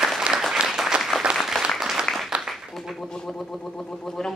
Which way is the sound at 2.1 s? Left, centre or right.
Left.